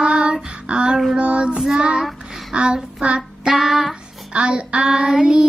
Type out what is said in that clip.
Ar-Razzaq, Al-Fattah, Al-Ali.